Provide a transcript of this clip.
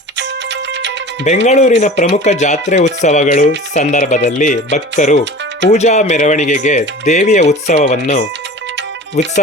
ಬೆಂಗಳೂರಿನ ಪ್ರಮುಖ ಜಾತ್ರೆ ಉತ್ಸವಗಳು ಸಂದರ್ಭದಲ್ಲಿ ಭಕ್ತರು ಪೂಜಾ ಮೆರವಣಿಗೆಗೆ ದೇವಿಯ ಉತ್ಸವವನ್ನು.